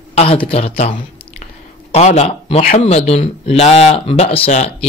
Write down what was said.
अहद करता हूँ। क़ाला मुहम्मदुन ला बअसा।